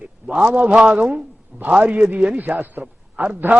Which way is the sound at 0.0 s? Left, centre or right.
Right.